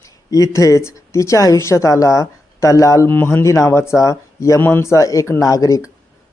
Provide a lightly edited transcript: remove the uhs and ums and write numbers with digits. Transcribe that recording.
इथेच तिच्या आयुष्यात आला तलाल महंदी नावाचा यमनचा एक नागरिक.